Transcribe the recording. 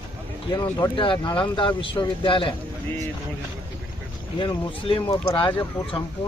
ಏನೋ ಒಂದು ದೊಡ್ಡ ನಳಂದ ವಿಶ್ವವಿದ್ಯಾಲಯ, ಏನು ಮುಸ್ಲಿಂ ಒಬ್ಬ ರಾಜ ಸಂಪೂರ್ಣ.